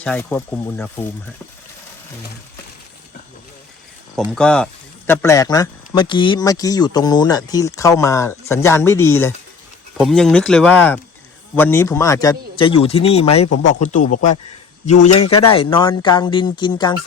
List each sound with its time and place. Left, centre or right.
0.0 s speech: centre
4.1 s speech: centre